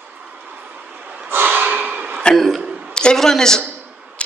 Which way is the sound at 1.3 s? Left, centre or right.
Right.